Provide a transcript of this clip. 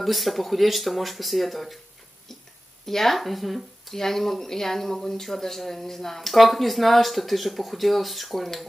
Быстро похудеть, что можешь посоветовать? Я? Угу. Я не могу ничего даже не знаю. Как не знаю, что ты же похудела с школьных